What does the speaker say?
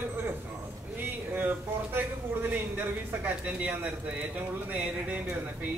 ഒരു പ്രശ്നമാണ് ഈ പുറത്തേക്ക് കൂടുതൽ ഇന്റർവ്യൂസ് ഒക്കെ അറ്റൻഡ് ചെയ്യാൻ നേരത്ത് ഏറ്റവും കൂടുതൽ നേരിടേണ്ടി വരുന്ന, ഫേസ്.